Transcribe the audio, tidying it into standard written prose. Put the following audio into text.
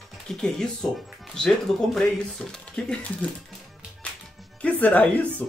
Que que é isso? Gente, eu não comprei isso. Que será isso?